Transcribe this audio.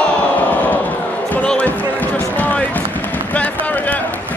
It's gone all the way through and just wide. Better Farragut.